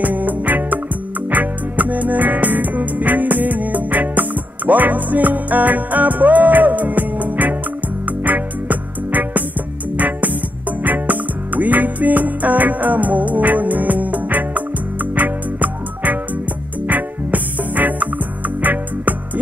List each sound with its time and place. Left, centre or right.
0.0 s music: right